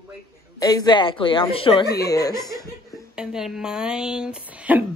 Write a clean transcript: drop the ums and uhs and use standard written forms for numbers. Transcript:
Exactly. I'm sure he is. And then mine's.